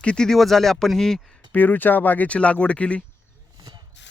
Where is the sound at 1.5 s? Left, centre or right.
Left.